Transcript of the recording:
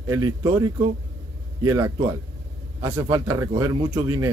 El histórico y el actual. Hace falta recoger mucho dinero.